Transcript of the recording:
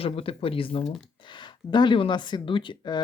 Бути по-різному. Далі у нас ідуть.